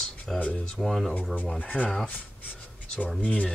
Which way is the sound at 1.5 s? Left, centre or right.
Left.